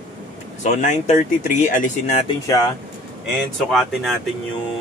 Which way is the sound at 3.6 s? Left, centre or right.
Centre.